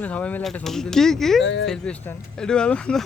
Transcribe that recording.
সবাই মিলে একটা ছবি তুলি। কি কি? Selfie stand. একটু ভালো।